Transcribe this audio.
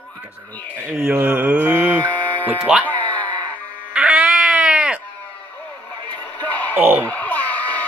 Because I don't. Wait, what? Ah! Oh.